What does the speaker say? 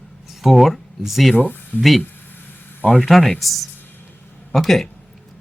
40B Alter X. Okay.